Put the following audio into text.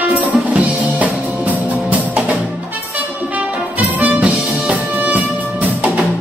(no speech)